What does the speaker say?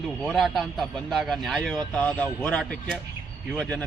ಹೋರಾಟ ಅಂತ ಬಂದಾಗ ನ್ಯಾಯಯುತವಾದ ಹೋರಾಟಕ್ಕೆ ಯುವ ಜನತೆ.